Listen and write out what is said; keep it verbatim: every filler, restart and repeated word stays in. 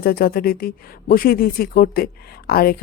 যথারীতি বসিয়ে দিয়েছি করতে। আর এখানে।